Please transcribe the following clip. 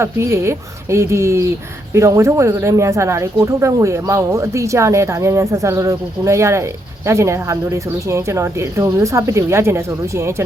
Fee တွေဒီပြီးတော့ငွေထုတ်ငွေတွေမြန်ဆန်တာတွေကိုထုတ်တဲ့ငွေအမောင်းကိုအတိအကျနဲ့ဒါမြန်မြန်ဆန်ဆန်လွယ်လွယ်ကူကူနဲ့ရချင်တဲ့ဟာမျိုးတွေဆိုလို့ရှိရင်ကျွန်တော်ဒီလိုမျိုး service တွေကိုရချင်တယ်ဆိုလို့ရှိရင်ကျွန်